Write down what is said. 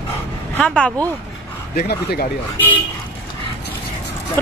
हाँ बाबू, देखना पीछे गाड़ी आ रही है।